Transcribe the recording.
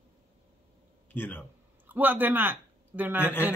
You know. Well, they're not. They're not.